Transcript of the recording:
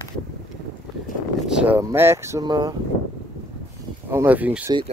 It's a Maxima. I don't know if you can see it.